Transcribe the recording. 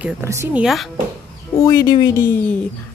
Kita taruh sini ya. Widih, widih.